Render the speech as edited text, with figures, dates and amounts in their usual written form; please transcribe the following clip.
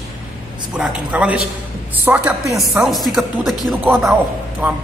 Esse buraquinho no cavalete. Só que a tensão fica tudo aqui no cordal. Então, uma